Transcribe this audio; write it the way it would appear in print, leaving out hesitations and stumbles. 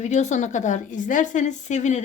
Video sonuna kadar izlerseniz sevinirim.